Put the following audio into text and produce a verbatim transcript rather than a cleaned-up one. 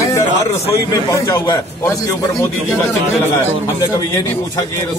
हर रसोई में पहुंचा हुआ है और उसके ऊपर मोदी जी का चिन्ह लगा है। हमने कभी ये नहीं पूछा कि ये।